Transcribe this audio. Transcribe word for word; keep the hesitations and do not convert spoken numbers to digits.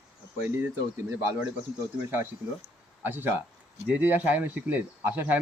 पहिली ते चौथी, म्हणजे बालवाडीपासून चौथीमध्ये शाळा शिकलो. अशी शाळा, जे जे या शाळेमध्ये शिकले अशा शाळेमध्ये.